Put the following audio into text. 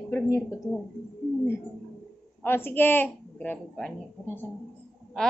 Premiere ko to. Oh, sige. Grabe pa ani.